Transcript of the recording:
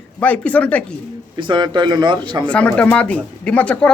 ভাই, পিছনেরটা কি? পিছনেরটা হইলো নর, সামনেরটা মাদি। ডিম বাচ্চা করা।